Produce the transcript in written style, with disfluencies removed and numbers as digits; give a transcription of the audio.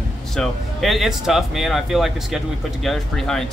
So it's tough, man. I feel like the schedule we put together is pretty high.